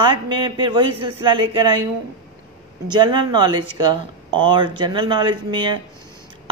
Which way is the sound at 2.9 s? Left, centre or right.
Centre.